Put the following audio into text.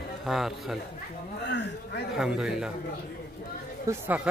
Har xil. Alhamdulillah. Biz faqat.